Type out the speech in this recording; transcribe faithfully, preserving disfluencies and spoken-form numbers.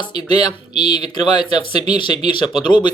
Іде і відкривається все більше і більше подробиць.